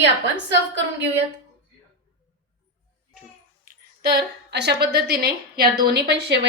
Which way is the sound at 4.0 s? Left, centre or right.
Right.